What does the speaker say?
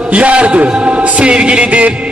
Yardır, sevgilidir.